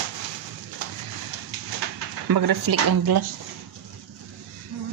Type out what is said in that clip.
Mag-reflect ang glass.